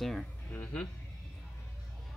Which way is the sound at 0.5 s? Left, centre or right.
Centre.